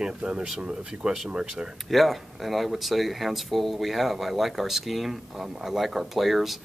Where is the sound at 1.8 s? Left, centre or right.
Centre.